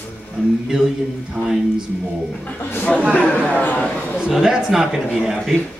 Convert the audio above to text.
A million times more. So that's not going to be happy.